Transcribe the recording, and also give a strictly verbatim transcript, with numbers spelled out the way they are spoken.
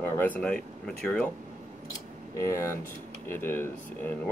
Resinite material, and it is in